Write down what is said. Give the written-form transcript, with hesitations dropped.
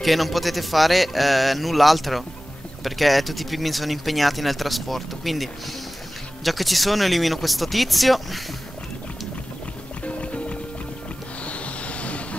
Che non potete fare null'altro, perché tutti i Pikmin sono impegnati nel trasporto. Quindi, già che ci sono, elimino questo tizio.